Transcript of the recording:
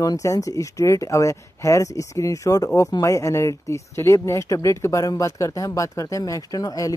Nonsense straight away, here's screenshot of my analytics. चलिए अब next update के बारे में बात करते हैं। बात करते हैं मैक्सटर्न और।